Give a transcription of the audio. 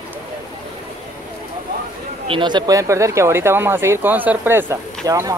Y no se pueden perder que ahorita vamos a seguir con sorpresa. Ya vamos.